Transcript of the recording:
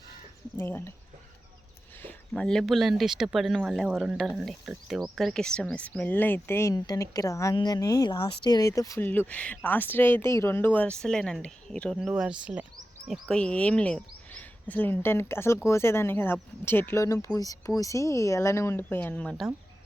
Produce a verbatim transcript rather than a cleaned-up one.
ఇదిగోండి, మల్లెపూలు అంటే ఇష్టపడిన వాళ్ళు ఎవరు ఉంటారండి? ప్రతి ఒక్కరికి ఇష్టమే. స్మెల్ అయితే ఇంటికి రాగానే లాస్ట్ ఇయర్ అయితే full, last year అయితే ఈ రెండు వరుసలేనండి, ఈ రెండు వరుసలే, ఎక్కువ ఏం లేదు అసలు. ఇంటానికి అసలు కోసేదాన్ని కదా, చెట్లోనే పూసి పూసి అలానే ఉండిపోయాయి అనమాట.